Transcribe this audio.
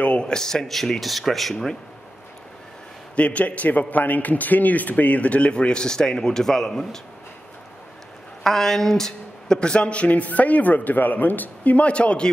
Essentially discretionary. The objective of planning continues to be the delivery of sustainable development. And the presumption in favour of development, you might argue,